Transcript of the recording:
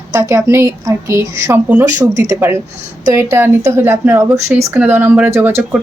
তাকে আপনি আর কি সম্পূর্ণ সুখ দিতে পারেন। তো এটা নিতে হলে আপনার অবশ্যই স্ক্রিনে দেওয়া নম্বরে যোগাযোগ করতে।